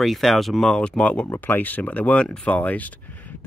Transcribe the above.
3,000 miles might want replacing, but they weren't advised.